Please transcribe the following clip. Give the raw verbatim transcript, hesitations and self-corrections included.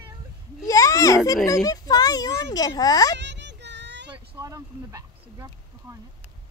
Not Yes, it will really. be fine. You won't get hurt. So slide on from the back. So go up behind it.